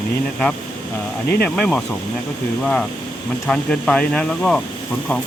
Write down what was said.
นี้นะครับอันนี้เนี่ยไม่เหมาะสมนะก็คือว่ามันชันเกินไปนะแล้วก็ผลของ